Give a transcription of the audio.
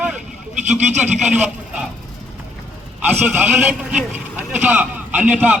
तुम्ही चुकीच्या ठिकाणी वापरता. असं झालं नाही पाहिजे, अन्यथा.